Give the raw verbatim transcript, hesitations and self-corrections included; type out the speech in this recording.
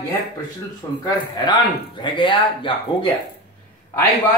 यह प्रश्न सुनकर हैरान रह गया या हो गया। I was.